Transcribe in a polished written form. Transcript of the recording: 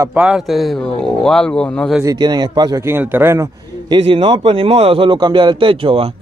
Aparte o algo, no sé si tienen espacio aquí en el terreno. Y si no, pues ni modo, solo cambiar el techo, va.